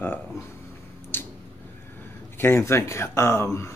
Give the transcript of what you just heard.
I can't even think.